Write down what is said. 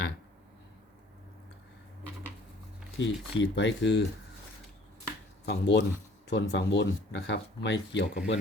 ที่ขีดไว้คือ ฝั่งบนชนฝั่งบนนะครับ ไม่เกี่ยวกับเบิ้ล